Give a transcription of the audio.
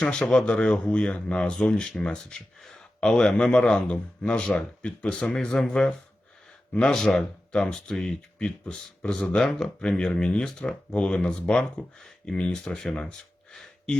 Наша влада реагує на зовнішні меседжі. Але меморандум, на жаль, підписаний з МВФ. На жаль, там стоїть підпис президента, прем'єр-міністра, голови Нацбанку і міністра фінансів. І